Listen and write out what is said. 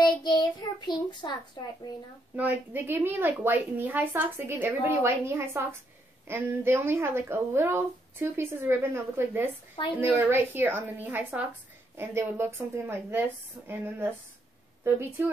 They gave her pink socks, right, Reno? No, like, they gave me like white knee-high socks. They gave everybody white knee-high socks. And they only had like a little two pieces of ribbon that looked like this. And they were right here on the knee-high socks. And they would look something like this. And then this. There would be two.